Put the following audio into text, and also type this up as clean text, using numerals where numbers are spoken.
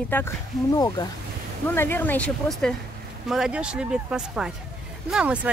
Не так много. Ну, наверное, еще просто молодежь любит поспать. Ну, а мы с вами.